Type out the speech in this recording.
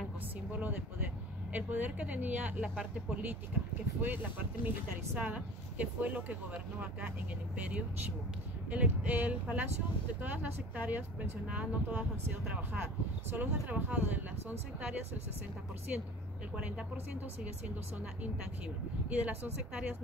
Símbolo de poder. El poder que tenía la parte política, que fue la parte militarizada, que fue lo que gobernó acá en el Imperio Chimú. El palacio, de todas las hectáreas mencionadas, no todas han sido trabajadas. Solo se ha trabajado de las 11 hectáreas el 60%. El 40% sigue siendo zona intangible. Y de las 11 hectáreas